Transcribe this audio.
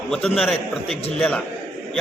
वतनदार आहेत प्रत्येक जिल्ह्याला. या.